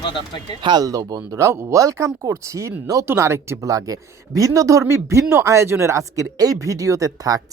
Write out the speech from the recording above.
Hello বন্ধুরা, welcome করছি নতুন আরেকটি ব্লগে। ভিন্ন ধর্মী ভিন্ন আয়োজনের আজকের এই ভিডিওতে থাকছে।